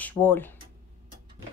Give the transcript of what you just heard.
Bol.